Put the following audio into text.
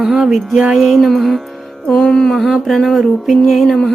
మహావిద్యాయై నమః. ఓం మహాప్రణవరూపిణ్యై నమః.